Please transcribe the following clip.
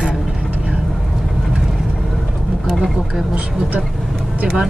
Käyneet. Ihan mukava kokemus, mutta se vaan.